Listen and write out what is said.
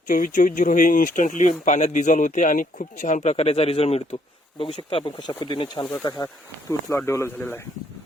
24-24-0 हे इन्स्टंटली पाण्यात डिझॉल्व्ह होते आणि खूप छान प्रकारे याचा रिझल्ट मिळतो. बघू शकता आपण कशा पद्धतीने छान प्रकारे हा तूर प्लॉट डेव्हलप झालेला आहे.